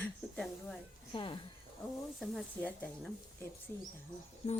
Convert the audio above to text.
จังด้วย ค่ะ โอ้ยสมาเสียใจนำ FC จัง เนาะ